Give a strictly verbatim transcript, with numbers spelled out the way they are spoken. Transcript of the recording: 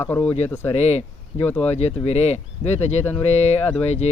करू जेत सरे ज्योत जेत विरे द्वैत जेत नुरे अद्वय.